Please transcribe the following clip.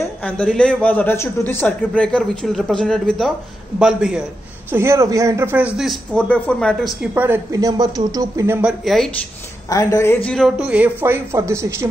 And the relay was attached to the circuit breaker, which will represented with the bulb here. So here we have interfaced this 4x4 matrix keypad at pin number 2 to pin number 8 and A0 to A5 for the 16.